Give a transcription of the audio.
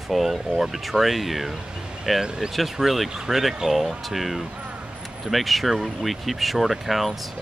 Or betray you. And it's just really critical to make sure we keep short accounts.